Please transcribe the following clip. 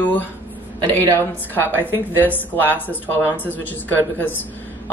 An 8-ounce cup. I think this glass is 12 ounces, which is good because